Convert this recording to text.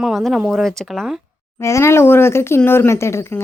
வந்து நம்ம ஊற வச்சுக்கலாம். வித நெல்லை ஊற வைக்கிறதுக்கு இன்னொரு மெத்தட் இருக்குங்க.